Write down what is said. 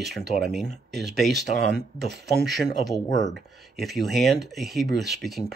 Eastern thought, I mean, is based on the function of a word. If you hand a Hebrew-speaking